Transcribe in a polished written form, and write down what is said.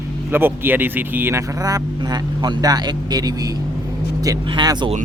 ระบบเกียร์ DCT นะครับนะฮะ Honda X ADV 750